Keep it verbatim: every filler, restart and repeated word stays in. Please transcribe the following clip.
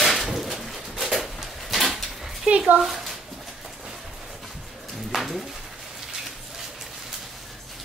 Here you go.